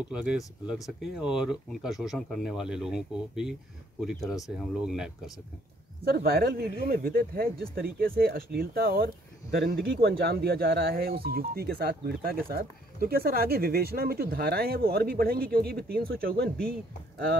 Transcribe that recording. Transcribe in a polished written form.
लग सके और उनका शोषण करने वाले लोगों को भी पूरी तरह से हम लोग नैब कर सकें। Sir, viral video में विदित है जिस तरीके से अश्लीलता और दरिंदगी को अंजाम दिया जा रहा है उस युवती के साथ, पीड़िता के साथ, तो क्या सर आगे विवेचना में जो धाराएं हैं वो और भी बढ़ेंगी? क्योंकि अभी 354 बी।